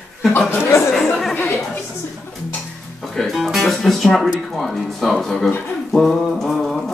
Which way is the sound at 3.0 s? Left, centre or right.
Centre.